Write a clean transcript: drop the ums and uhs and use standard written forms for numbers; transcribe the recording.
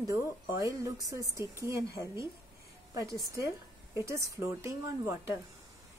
Though oil looks so sticky and heavy, but still it is floating on water.